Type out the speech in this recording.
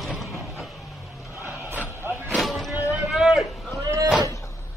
Let me know when you're ready.